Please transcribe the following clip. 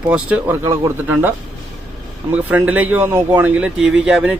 Post വർക്കുകളൊക്കെ കൊടുത്തിട്ടുണ്ട്. നമുക്ക് ഫ്രണ്ടിലേക്ക് നോക്കുവാണെങ്കിൽ TV cabinet.